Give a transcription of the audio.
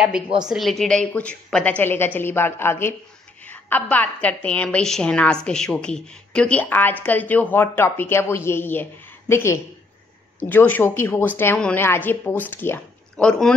Big boss से related है ये, कुछ पता चलेगा। चलिए आगे अब बात करते हैं भाई शहनाज के शो की, क्योंकि आजकल जो हॉट टॉपिक है वो यही है। देखिए, जो शो की होस्ट है उन्होंने आज ये पोस्ट किया और उन्होंने।